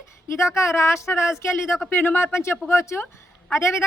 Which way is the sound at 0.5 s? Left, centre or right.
Left.